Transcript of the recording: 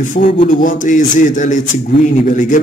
4 بيقول what is it؟ قال it's green. يبقى الإجابة.